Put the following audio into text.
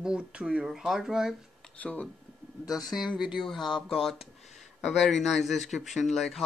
Boot through your hard drive. So the same video have got a very nice description like how.